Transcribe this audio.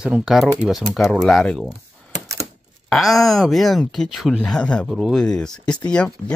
Ser un carro y va a ser un carro largo. Ah, vean qué chulada, brothers. Este ya.